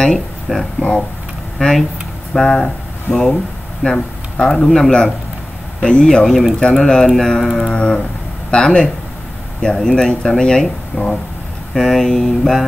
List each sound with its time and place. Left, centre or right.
0.0 s speech: centre
3.8 s speech: centre
5.8 s speech: centre
6.2 s speech: centre